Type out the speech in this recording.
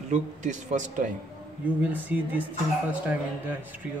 Look this first time. You will see this thing first time in the history.